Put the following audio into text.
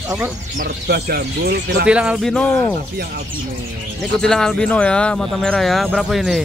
Apa? Merbah jambul, kutilang albino. Tapi yang albino. Ini kutilang albino ya, mata merah ya. Berapa ini?